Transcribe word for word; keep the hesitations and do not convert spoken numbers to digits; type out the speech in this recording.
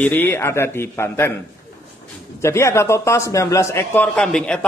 Sendiri ada di Banten. Jadi ada total sembilan belas ekor kambing etal.